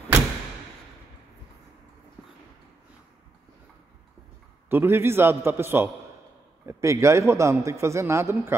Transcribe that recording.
Tudo revisado, tá, pessoal? É pegar e rodar, não tem que fazer nada no carro.